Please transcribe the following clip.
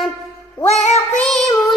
وأقيموا.